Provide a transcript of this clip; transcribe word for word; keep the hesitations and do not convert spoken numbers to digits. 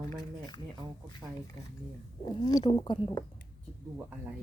เอาไม่แม่ไม่เอาก็ไปกันเนี่ย เออดูก่อนลูก จะดูอะไร